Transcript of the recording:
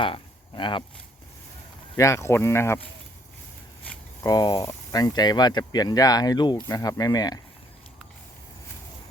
นะครับ หญ้าคนนะครับ ก็ตั้งใจว่าจะเปลี่ยนหญ้าให้ลูกนะครับแม่ๆ